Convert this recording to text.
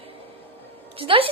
Czy da się